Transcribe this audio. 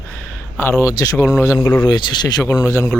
আরও যে সকল নৌযানগুলো রয়েছে সেই সকল নৌযানগুলো।